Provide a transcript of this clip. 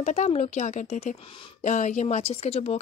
पता हम लोग क्या करते थे, ये माचिस के जो बॉक्स।